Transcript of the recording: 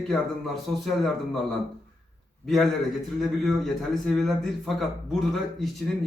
Yardımlar, sosyal yardımlarla bir yerlere getirilebiliyor. Yeterli seviyeler değil. Fakat burada da işçinin